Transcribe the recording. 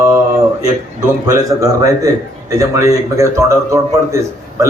एक दोन खोल्याचं घर राहते, त्याच्यामुळे एकमेकाच्या तोंडावर तोंड पडतेच. भले.